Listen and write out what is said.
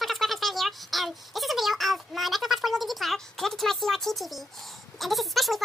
SquarePants Fan here, and this is a video of my Magnavox portable DVD player connected to my CRT TV. And this is especially for